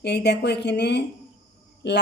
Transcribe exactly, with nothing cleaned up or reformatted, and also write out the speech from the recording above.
এই দেখো এখানে।